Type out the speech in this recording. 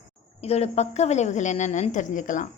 இதோட பக்க விளைவுகள் என்னென்னு தெரிஞ்சுக்கலாம்.